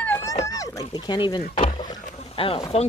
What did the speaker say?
Like they can't even, I don't know, function.